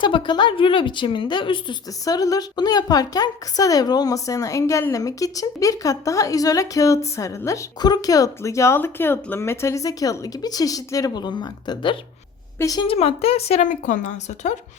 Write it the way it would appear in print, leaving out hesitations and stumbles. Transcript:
Tabakalar rulo biçiminde üst üste sarılır. Bunu yaparken kısa devre olmasını engellemek için bir kat daha izole kağıt sarılır. Kuru kağıtlı, yağlı kağıtlı, metalize kağıtlı gibi çeşitleri bulunmaktadır. Beşinci madde seramik kondansatör.